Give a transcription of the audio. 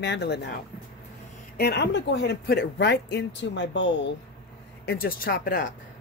Mandoline out. And I'm going to go ahead and put it right into my bowl and just chop it up.